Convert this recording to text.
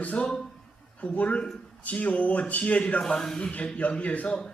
여기서 구글 GOOGL이라고 하는 이 여기에서.